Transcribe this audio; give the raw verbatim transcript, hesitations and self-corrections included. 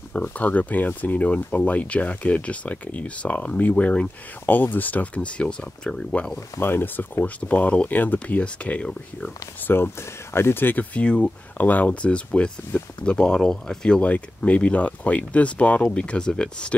or cargo pants and, you know, a light jacket, just like you saw me wearing. All of this stuff conceals up very well, minus, of course, the bottle and the P S K over here. So I did take a few allowances with the, the bottle. I feel like maybe not quite this bottle because of its stick.